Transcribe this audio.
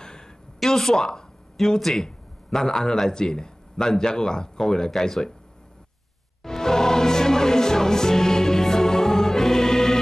有煞有济，咱按怎来济呢？咱遮阁共各位来解说。讲心为上是。